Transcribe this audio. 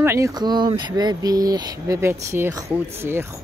عليكم حبابي حباباتي خوتي.